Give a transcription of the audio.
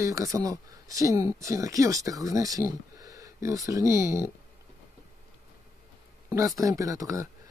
いうか、その、清って書くね、清。要するに、 Last Emperor とか。